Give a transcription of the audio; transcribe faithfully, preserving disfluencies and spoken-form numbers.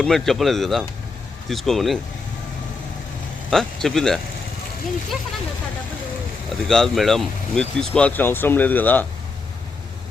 Government చెప్పలేదు కదా తీసుకోమని? ఆ? చెప్పిందా? నేను ఇచ్చేస్తాను కదా సార్ డబ్బులు. అది కాదు మేడం, మీరు తీసుకోవాల్సిన అవసరం లేదు కదా.